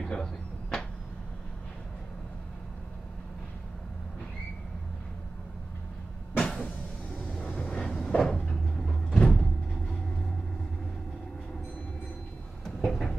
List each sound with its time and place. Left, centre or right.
0.0 s a sound: centre
6.3 s vehicle: left
8.8 s sliding door: centre
12.6 s vehicle: centre